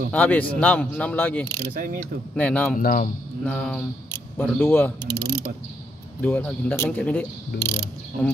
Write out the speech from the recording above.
Habis, enam, enam lagi. Selesai mi itu. Nih, enam. Enam. Enam. Baru dua. 6, 24. Dua lagi. Ndak lengket ini. Dua.